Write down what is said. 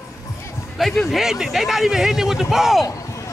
They just hitting it. They not even hitting it with the ball.